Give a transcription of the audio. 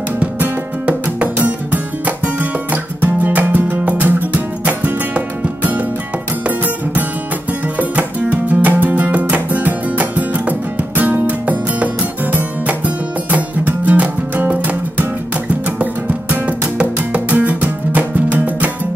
(no speech)